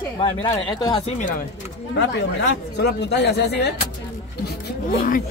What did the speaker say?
Vale, mira, esto es así, mira, ve. Rápido, mira. Solo apuntás y así, así, ¿ves?